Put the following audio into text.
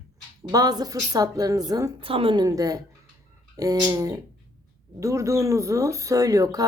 Bazı fırsatlarınızın tam önünde durduğunuzu söylüyor.